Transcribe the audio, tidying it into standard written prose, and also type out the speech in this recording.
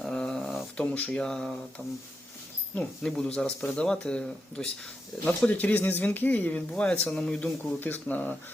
В тому, що я там, ну, не буду зараз передавати. Тобто надходять різні дзвінки і відбувається, на мою думку, тиск на